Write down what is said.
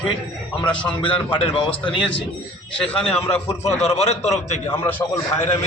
আমরা সংবিধান পাঠের ব্যবস্থা নিয়েছি। সেখানে আমরা ফুরফুরা দরবারের তরফ থেকে আমরা সকল ভাইরা।